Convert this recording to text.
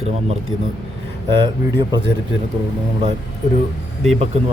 അക്രമം നടത്തിയെന്ന് വീഡിയോ പ്രചരിച്ചതിനെ തുടർന്ന് നമ്മുടെ ഒരു ദീപക് എന്ന്.